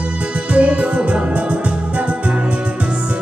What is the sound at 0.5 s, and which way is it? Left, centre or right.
Music, right.